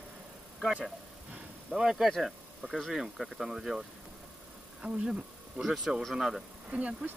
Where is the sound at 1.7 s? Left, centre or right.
Centre.